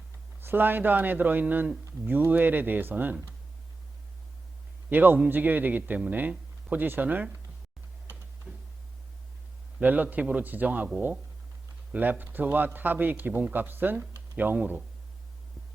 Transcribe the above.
슬라이드 안에 들어있는 UL에 대해서는 얘가 움직여야 되기 때문에 포지션을 relative로 지정하고 left와 top의 기본값은 0으로.